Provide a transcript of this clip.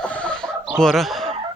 Bu ara.